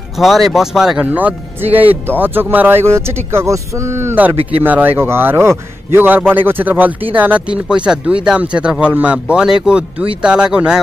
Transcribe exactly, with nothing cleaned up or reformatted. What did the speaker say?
खरे bus park नजिकै दचोकमा रहेको यो चिटिक्कको सुन्दर बिक्रीमा रहेको घर हो। यो घर बनेको क्षेत्रफल तीन आना तीन पैसा दुई दाम क्षेत्रफलमा बनेको दुई तलाको नयाँ।